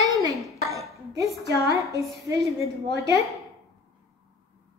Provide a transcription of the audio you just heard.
Experiment. This jar is filled with water.